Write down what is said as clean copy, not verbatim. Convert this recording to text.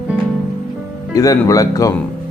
இதன் விளக்கம்.